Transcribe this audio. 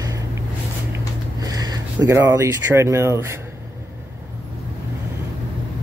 Look at all these treadmills.